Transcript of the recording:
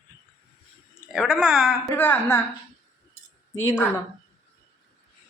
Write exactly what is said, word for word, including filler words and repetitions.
എവിടമ്മാ? വാ എന്നാ നീ നിന്നോ.